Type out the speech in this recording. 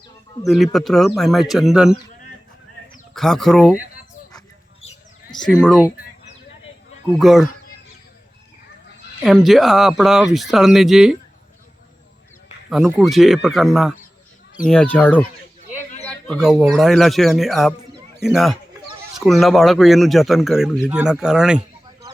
બેલીપત્ર, એમાંય ચંદન, ખાખરો, સીમડો, ગુગળ, એમ જે આ આપણા વિસ્તારને જે અનુકૂળ છે એ પ્રકારના અહીંયા ઝાડો અગાઉ વવડાયેલા છે અને આ એના સ્કૂલના બાળકોએ એનું જતન કરેલું છે, જેના કારણે.